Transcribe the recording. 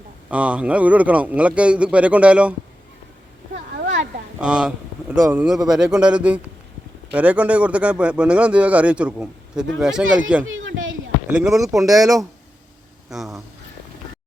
ആ, നിങ്ങളെ വീട് എടുക്കണം. നിങ്ങളൊക്കെ ഇത് പെരക്കൊണ്ടായാലോ? ആ കേട്ടോ, നിങ്ങൾ ഇപ്പോൾ പെരക്കൊണ്ടായാലും ഇത് പെരക്കൊണ്ടായി കൊടുത്തേക്കാൻ പെണ്ണുങ്ങൾ എന്ത് ചെയ്യുക, കറി വെച്ച് കൊടുക്കും. പക്ഷെ ഇത് വിഷം കളിക്കുകയാണ്. അല്ലെങ്കിൽ നിങ്ങൾ ഇവിടുന്ന് കൊണ്ടുപോയാലോ? ആ.